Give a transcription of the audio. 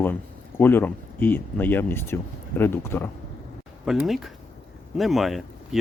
Кольором і наявністю редуктора. Пальник не має.